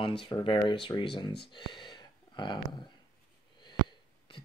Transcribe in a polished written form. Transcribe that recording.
Ones for various reasons.